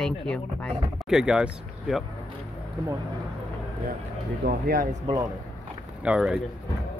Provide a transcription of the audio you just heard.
Thank you. Bye. Okay, guys. Yep. Come on. Yeah, you go here, it's blocked. All right.